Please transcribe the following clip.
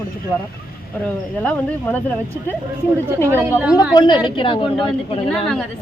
கொடுத்துட்டு வரோம். ஒரு இதெல்லாம் வந்து மனசுல வச்சுட்டு சிந்திச்சு நீங்க உங்க பொண்ணு நிற்கிறாங்க, ஒரு வாய்ப்பு கொடுங்க.